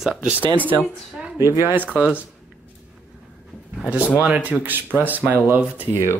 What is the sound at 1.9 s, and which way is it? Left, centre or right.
Speech, right.